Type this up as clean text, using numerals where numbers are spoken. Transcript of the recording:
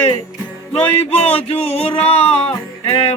লইব জোড়া।